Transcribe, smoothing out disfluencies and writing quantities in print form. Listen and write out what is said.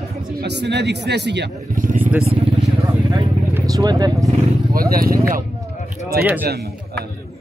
السنة هذيك سداسيه. سداسيه. شو والده حسن؟ والده جداو. تيعجب.